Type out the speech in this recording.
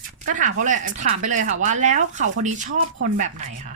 ก็ถามเขาเลยถามไปเลยค่ะว่าแล้วเขาคนนี้ชอบคนแบบไหนคะ